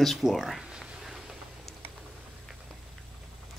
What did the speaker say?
This floor.